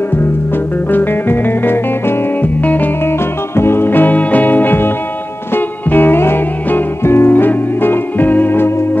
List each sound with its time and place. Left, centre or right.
0.9 s music: left
3.1 s music: left